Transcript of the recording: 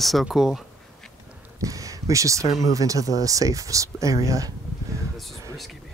So cool. We should start moving to the safe area. Yeah, this is risky.